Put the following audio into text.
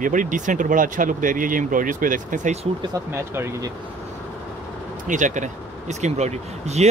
ये बड़ी डिसेंट और बड़ा अच्छा लुक दे रही है ये एम्ब्रॉयडरी। इसको देख सकते हैं, सही सूट के साथ मैच कर रही है ये। चेक करें इसकी एम्ब्रॉयडरी। ये।